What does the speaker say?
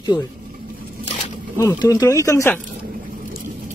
Cul. Mama, tulang-tulang ikang sa.